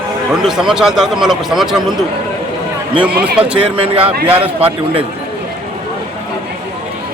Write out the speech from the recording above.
2 సంవత్సరాల తర్వాత మళ్ళీ ఒక సంవత్సరం ముందు మేము మున్సిపల్ చైర్మన్గా బీఆర్ఎస్ పార్టీ ఉండేది.